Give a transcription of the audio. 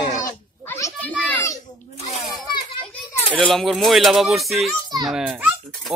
এটা হলো আমগোর মহিলা বাবুর্চি, মানে।